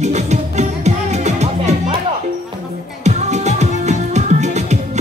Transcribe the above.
Okay, palo.